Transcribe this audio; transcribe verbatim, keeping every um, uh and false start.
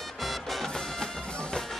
(no speech)